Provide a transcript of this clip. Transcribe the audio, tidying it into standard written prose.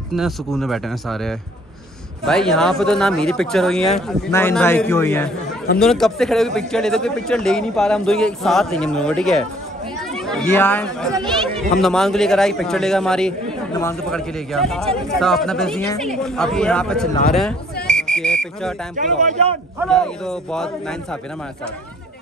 इतने सुकून में बैठे हैं सारे भाई। यहाँ पे तो ना मेरी पिक्चर हुई है ना इन भाई की हुई है। हम दोनों कब से खड़े हुए पिक्चर लेते, कोई पिक्चर ले ही नहीं पा रहा। हम दोनों एक साथ लेंगे हम दोनों को, ठीक है। ये आए, हम नमान को लेकर आए, पिक्चर लेकर हमारी, नमान को पकड़ के ले गया। सब अपना बिजी हैं। अब ये यहाँ पे चिल्ला रहे हैं कि पिक्चर टाइम पूरा हो गया। यार ये तो बहुत नाइंसाफ़ी है ना हमारे साथ।